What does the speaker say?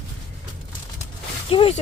কি হয়েছে?